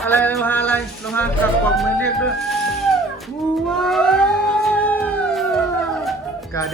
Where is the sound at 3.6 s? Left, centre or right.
Centre.